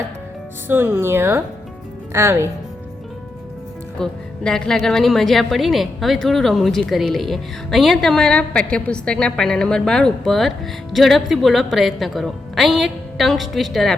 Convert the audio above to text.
0 આવે. દાખલા ગણવાની મજા પડી ને? હવે થોડું રમૂજી કરી લઈએ. અહીંયા તમારા પાઠ્યપુસ્તકના પાના નંબર 12 ઉપર ઝડપથી બોલવા પ્રયત્ન કરો. અહીં એક ટંગ ટ્વિસ્ટર.